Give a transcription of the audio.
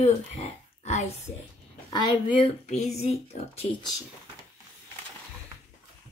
You have, I say. I will busy the kitchen.